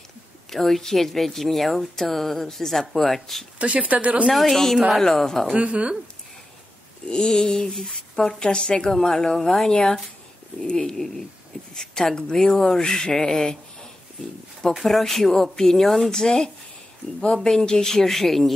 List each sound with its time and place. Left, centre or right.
0.5 s speech: centre
3.5 s speech: right
4.3 s speech: centre
5.6 s speech: right
7.1 s speech: centre
7.7 s speech: centre
8.4 s a woman's voice: centre
9.7 s a woman's voice: left
14.8 s speech: centre